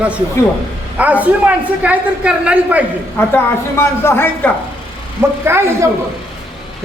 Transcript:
शिवा. अशी माणसं काय तर करणारी पाहिजे. आता अशी माणसं आहेत का? मग काय ह्याच्यावर?